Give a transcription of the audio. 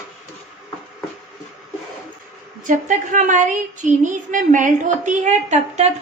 जब तक हमारी चीनी इसमें मेल्ट होती है तब तक।